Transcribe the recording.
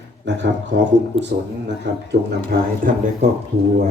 นะครับ ขอบุญกุศลนะครับ จงนำพาให้ท่านและครอบครัว